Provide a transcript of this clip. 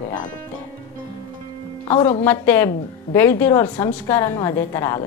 ಆಗುತ್ತೆ. ಅವರು ಮತ್ತೆ ಬೆಳೆದಿರೋರ ಸಂಸ್ಕಾರನೂ ಅದೇ ಥರ ಆಗುತ್ತೆ.